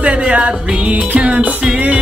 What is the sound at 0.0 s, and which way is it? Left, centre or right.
Music, right.